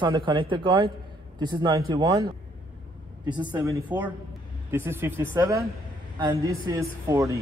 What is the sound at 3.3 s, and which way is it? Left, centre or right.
A man's voice, centre.